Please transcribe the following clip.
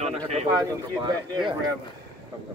Somebody need to get back there and grab it.